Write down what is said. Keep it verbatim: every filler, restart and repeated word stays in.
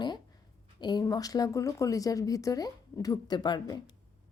এই মশলাগুলো কলিজার ভিতরে ঢুকতে পারবে।